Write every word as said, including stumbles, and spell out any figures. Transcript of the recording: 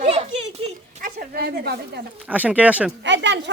কি কি আসেন, কে আসেন? এই দেন।